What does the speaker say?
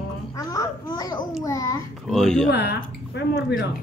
Mama umur 2. Oh iya. Dua. Kowe umur piro?